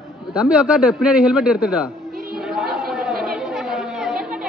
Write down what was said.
தம்பி உக்காட்டு, பின்னாடி ஹெல்மெட் எடுத்துடா.